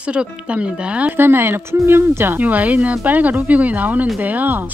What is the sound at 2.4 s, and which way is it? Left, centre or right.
Speech, right.